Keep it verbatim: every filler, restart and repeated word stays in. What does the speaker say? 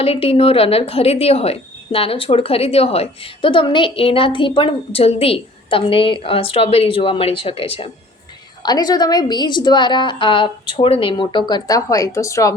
ક્વોલિટીનો runner ખરીદ્યો હોય, નાનો છોડ ખરીદ્યો હોય, તો તમને એનાથી પણ જલ્દી તમને સ્ટ્રોબેરી જોવા મળી શકે છે. અને જો તમે બીજ દ્વારા આ છોડને મોટો કરતા હોય તો સ્ટ્રો.